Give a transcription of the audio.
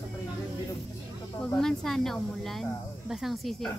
Huwag man sana umulan. Basang sisiw.